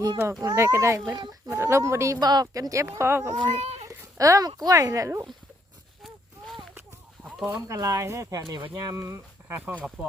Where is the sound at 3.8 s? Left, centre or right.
Right.